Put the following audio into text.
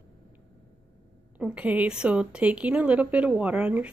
Okay, so taking a little bit of water on your